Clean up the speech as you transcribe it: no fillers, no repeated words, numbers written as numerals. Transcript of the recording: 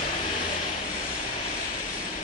(no speech)